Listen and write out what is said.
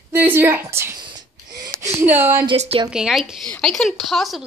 There's your answer. No, I'm just joking. I couldn't possibly.